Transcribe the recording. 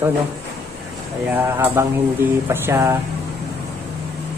No? Kaya habang hindi pa siya.